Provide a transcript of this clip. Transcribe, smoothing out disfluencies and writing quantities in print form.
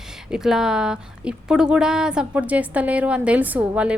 ఇట్లా ఇప్పుడు కూడా సపోర్ట్ చేస్తలేరు అని తెలుసు వాళ్ళు.